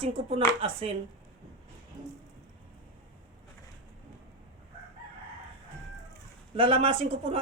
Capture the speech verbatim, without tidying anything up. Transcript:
Ko po ng asin. Lalamasin ko po ng